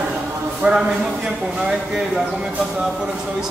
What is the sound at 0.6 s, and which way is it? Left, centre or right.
Speech, right.